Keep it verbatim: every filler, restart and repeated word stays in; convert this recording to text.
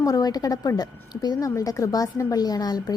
മുറിവായിട്ട് കിടപ്പുണ്ട്. അപ്പോൾ ഇത് നമ്മളുടെ കൃപാസനം പള്ളിയാണ്, ആലപ്പുഴ.